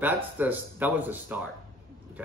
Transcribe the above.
That was the start.